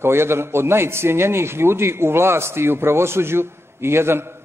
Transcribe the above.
Kao jedan od najcijenjenijih ljudi u vlasti i u pravosuđu i jedan